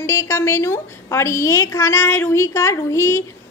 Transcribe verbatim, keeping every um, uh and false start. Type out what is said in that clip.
का मेनू। और ये खाना है रूही का। रूही।